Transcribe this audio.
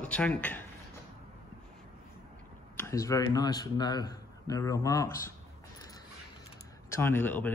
The tank is very nice with no real marks. Tiny little bit.